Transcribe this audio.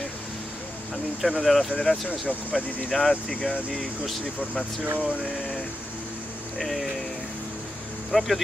All'interno della federazione si occupa di didattica, di corsi di formazione, e proprio di